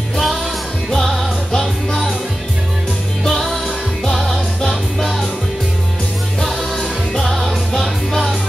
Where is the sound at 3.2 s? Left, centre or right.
Centre.